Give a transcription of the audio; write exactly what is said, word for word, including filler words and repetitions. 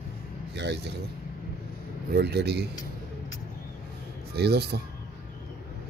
ये आइस देख लो role teddy की, सही है दोस्तों।